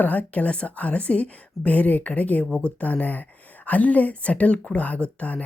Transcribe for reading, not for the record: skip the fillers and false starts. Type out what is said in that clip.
ಕೆಲಸ ಅರಸಿ ಬೇರೆ ಕಡೆಗೆ ಹೋಗುತ್ತಾನೆ. ಅಲ್ಲೇ ಸೆಟಲ್ ಕೂಡ ಆಗುತ್ತಾನೆ.